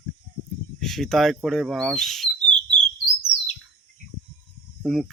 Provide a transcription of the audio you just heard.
সীতায় করে বাস। অমুক।